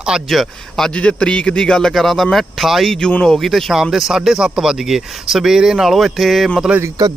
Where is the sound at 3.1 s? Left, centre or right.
Centre.